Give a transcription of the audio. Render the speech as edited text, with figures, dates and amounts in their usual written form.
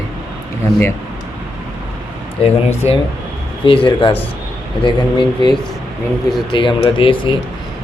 এখান দিয়ে। তো এখানে হচ্ছে ফিজের কাজ। দেখেন মেন ফিজের থেকে আমরা দিয়েছি।